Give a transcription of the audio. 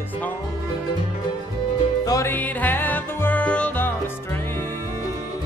Home. Thought he'd have the world on a string.